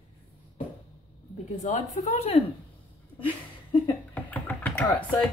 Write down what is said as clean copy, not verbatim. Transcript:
Because I'd forgotten. All right, so